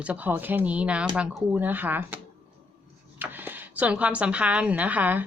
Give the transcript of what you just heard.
จะพอแค่นี้นะ บางคู่นะคะ ส่วนความสัมพันธ์นะคะ